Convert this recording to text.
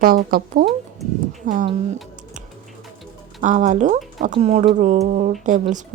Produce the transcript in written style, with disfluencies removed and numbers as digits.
పావు కప్పు ఆవాలు, ఒక 3 టేబుల్ స్పూన్.